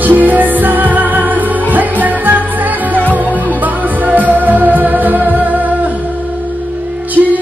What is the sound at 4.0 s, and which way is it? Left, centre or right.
Music, right.